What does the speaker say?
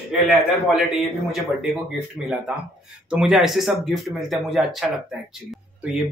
ये leather wallet है, ये भी मुझे बर्थडे को गिफ्ट मिला था। तो मुझे ऐसे सब गिफ्ट मिलते हैं, मुझे अच्छा लगता है एक्चुअली। तो ये।